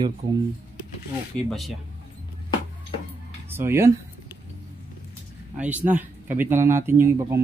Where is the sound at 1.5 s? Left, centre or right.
Centre.